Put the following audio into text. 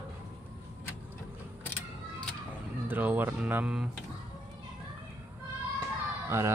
Drawer 6 ada.